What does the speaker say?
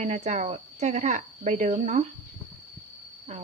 นะเจ้า ใจ๊กระทะใบเดิมเนาะ เอา